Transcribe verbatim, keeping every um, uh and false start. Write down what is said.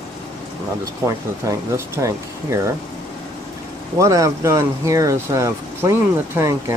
And I'll just point to the tank, this tank here. What I've done here is I've cleaned the tank